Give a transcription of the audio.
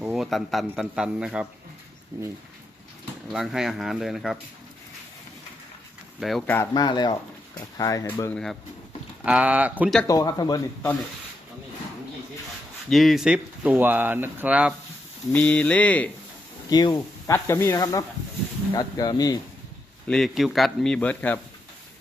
โอ้ตันตันตันตันนะครับ นี่กำลังให้อาหารเลยนะครับ ได้โอกาสมาแล้วก็ทายให้เบิ้งนะครับ คุณจักโตครับทั้งเบิร์นี่ตอนนี้ ตอนนี้20 ครับ 20ตัวนะครับ มีเล่กิวกัดก็มีนะครับเนาะกัดก็มีเล่กิวกัดมีเบิร์ดครับ